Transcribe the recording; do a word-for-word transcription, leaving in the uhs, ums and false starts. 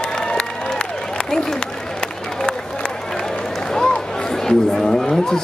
Thank you. Hoe laat is